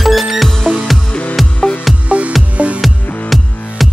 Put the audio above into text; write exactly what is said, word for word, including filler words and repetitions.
(no speech)